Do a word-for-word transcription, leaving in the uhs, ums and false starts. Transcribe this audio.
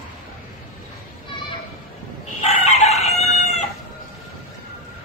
(no speech)